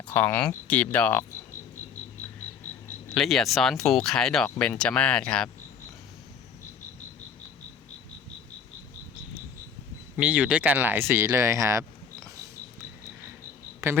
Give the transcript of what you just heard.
ของกลีบดอก ละเอียดซ้อนฟูคล้ายดอกเบญจมาศครับ มีอยู่ด้วยกันหลายสีเลยครับ